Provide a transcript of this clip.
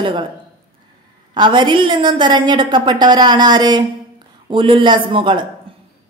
അവരിൽ നിന്നും തെരഞ്ഞെടുക്കപ്പെട്ടവരാണ് ആര്? ഉലുൽ അസ്മുകൾ.